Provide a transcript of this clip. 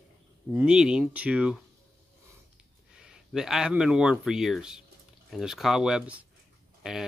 needing to, I haven't been worn for years, and there's cobwebs, and